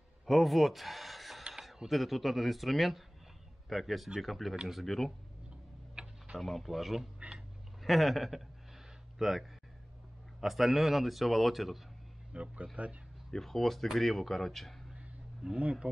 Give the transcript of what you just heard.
Вот. Вот этот вот этот инструмент. Так, я себе комплект один заберу. В карман положу. Так. Остальное надо все волоть тут. Обкатать. И в хвост и гриву, короче. Ну, мы.